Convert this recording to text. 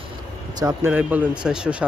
আচ্ছা, আপনারাই বলেন 407।